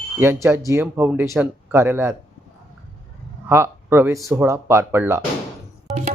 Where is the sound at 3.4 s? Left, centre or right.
Centre.